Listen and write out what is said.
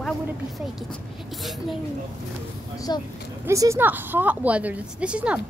Why would it be fake? It's snowing. So this is not hot weather. This is not.